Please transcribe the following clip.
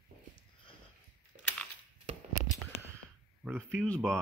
Where the fuse box.